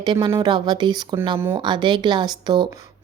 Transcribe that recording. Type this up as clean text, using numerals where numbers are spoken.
అయితే మనం రవ్వ తీసుకున్నాము అదే గ్లాస్తో.